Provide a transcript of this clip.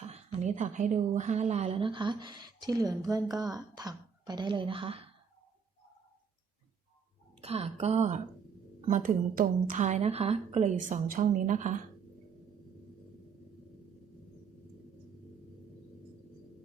อันนี้ถักให้ดู5ลายแล้วนะคะ ที่เหลือเพื่อนก็ถักไปได้เลยนะคะ ค่ะก็ มาถึงตรงท้ายนะคะ ก็เลยอยู่2ช่องนี้นะคะ